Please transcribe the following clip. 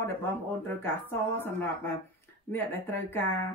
ដែលបងប្អូនត្រូវការសសម្រាប់អ្នកដែលត្រូវការ។